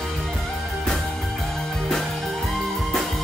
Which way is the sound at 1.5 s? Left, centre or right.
Centre.